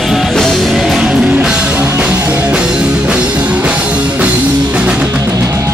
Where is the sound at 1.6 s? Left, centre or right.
Right.